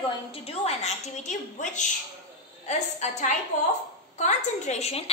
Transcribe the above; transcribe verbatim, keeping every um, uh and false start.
Going to do an activity which is a type of concentration.